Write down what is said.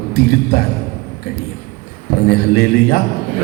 തിരുത്താൻ കഴിയും. പറഞ്ഞ ഹല്ലേലൂയ.